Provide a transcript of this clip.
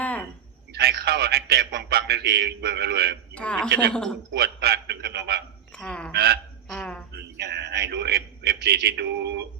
ให้เข้าให้แตกปังๆทันทีเบิกรวย ค่ะ มันจะได้พุ่งพรวดพลาดขึ้นมาบ้าง ค่ะ นะ ค่ะ ให้ดู FC ที่ดู